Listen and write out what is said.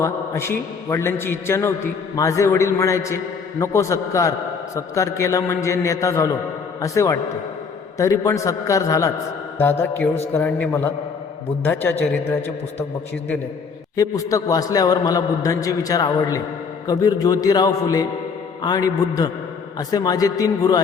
अशी वडिलांची इच्छा नव्हती. माझे वडील म्हणायचे, नको सत्कार, सत्कार केला म्हणजे नेता झालो असे वाटते. तरी पण सत्कार झालाच. दादा केळुसकरांनी मला बुद्धाच्या चरित्राचे पुस्तक बक्षीस दिले. हे पुस्तक वाचल्यावर मला बुद्धांचे विचार आवडले. कबीर, ज्योतिराव फुले आणि बुद्ध असे माझे तीन गुरु.